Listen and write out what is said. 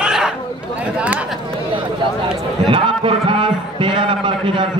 रामपुर खास 13 नंबर की जर्सी।